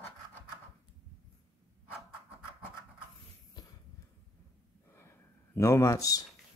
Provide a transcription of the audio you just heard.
No match.